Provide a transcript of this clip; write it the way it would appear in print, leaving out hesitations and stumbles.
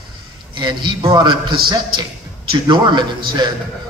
And he brought a cassette tape to Norman and said,